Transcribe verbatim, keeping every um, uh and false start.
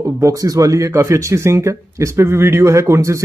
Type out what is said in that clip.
Boxes वाली है, काफी अच्छी सिंक है। इस पे भी वीडियो है कौन सी।